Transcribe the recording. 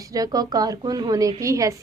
का कारकुन होने की हैसियत।